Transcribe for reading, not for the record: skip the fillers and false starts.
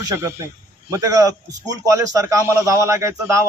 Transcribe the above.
शकत नाही. मग ते स्कूल कॉलेज सारखं आम्हाला जावं लागायचं 10.